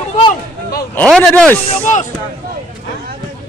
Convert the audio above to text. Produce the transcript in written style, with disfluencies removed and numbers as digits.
Una dos.